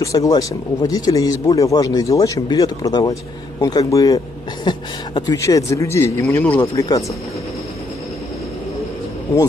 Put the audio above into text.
Согласен, у водителя есть более важные дела, чем билеты продавать. Он как бы отвечает за людей, ему не нужно отвлекаться. Вон.